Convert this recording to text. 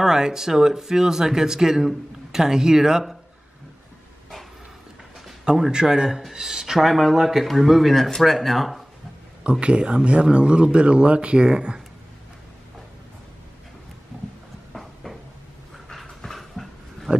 All right, so it feels like it's getting kind of heated up. I want to try my luck at removing that fret now. Okay, I'm having a little bit of luck here. I